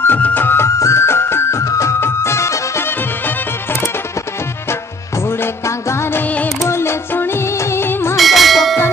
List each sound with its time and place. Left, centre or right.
0.0 s music: left
0.7 s music: left
5.4 s music: left
8.2 s church bell: centre